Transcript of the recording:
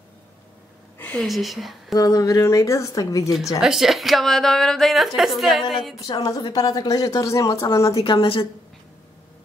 Ježiši. To na tom videu nejde zase tak vidět, že? A ještě, kamo, já to mám jenom tady na Tak to uděláme, protože ono to vypadá takhle, že je to hrozně moc, ale na té kameře.